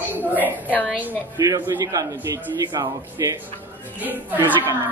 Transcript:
かわいいね。 16時間寝て1時間起きて4時間。